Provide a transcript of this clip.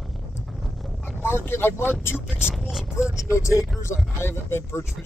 I've marked two big schools of perch, no takers. I haven't been perch fishing.